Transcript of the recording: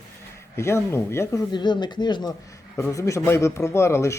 Я, ну, я кажу, людина не книжна, розумію, що має бути провар, але ж.